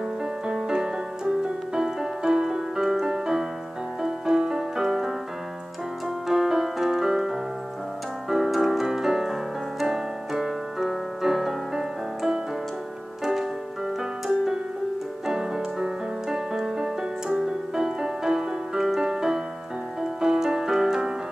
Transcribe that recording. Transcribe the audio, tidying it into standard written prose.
(no speech)